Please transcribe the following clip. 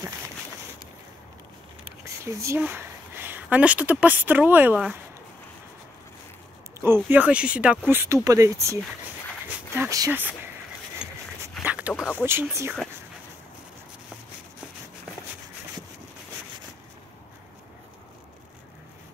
Следим. Она что-то построила. О, я хочу сюда к кусту подойти. Так, сейчас. Так, только очень тихо.